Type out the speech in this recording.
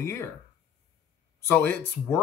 Year. So it's worth.